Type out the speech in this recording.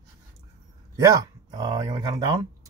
Yeah, you want to count them down?